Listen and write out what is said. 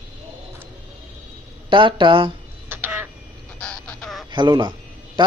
Tata. Hello না।